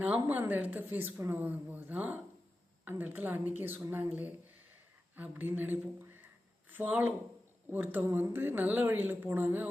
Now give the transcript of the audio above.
நாம் அந்த இடத்த ஃபேஸ் பண்ண வரும்போது தான் அந்த இடத்துல அன்றைக்கே சொன்னாங்களே அப்படின்னு நினைப்போம். ஃபாலோ, ஒருத்தவங்க வந்து நல்ல வழியில் போனாங்க.